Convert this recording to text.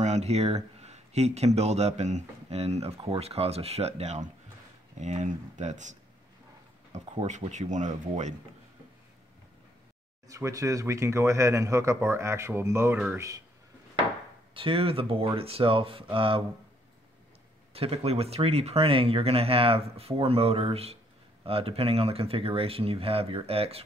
Around here, heat can build up and of course cause a shutdown, and that's of course what you want to avoid. Switches, we can go ahead and hook up our actual motors to the board itself. Typically with 3D printing, you're going to have four motors, depending on the configuration. You have your X,